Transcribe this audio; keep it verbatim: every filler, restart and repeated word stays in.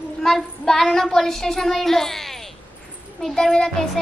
మళ్ళీ బాగా police station పోయిండు, మీ ఇద్దరి మీద కేసు.